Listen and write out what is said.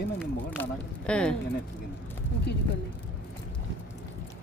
얘는 먹을 만하겠네. 응. 얘네 두 개는. 웃겨 죽겠네.